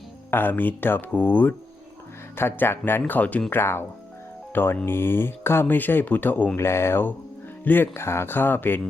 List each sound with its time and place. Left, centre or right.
0.3 s speech: left
3.5 s speech: left
6.6 s mantra: left
7.6 s speech: left